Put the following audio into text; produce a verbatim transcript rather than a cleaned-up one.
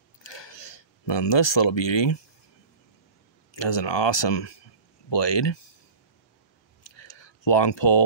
And this little beauty has an awesome blade. Long pole.